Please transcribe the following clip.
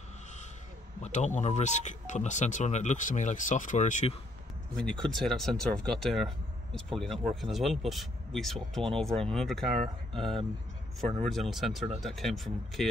I don't want to risk putting a sensor in. It looks to me like a software issue. I mean, you could say that sensor I've got there is probably not working as well, but we swapped one over on another car for an original sensor that came from Kia.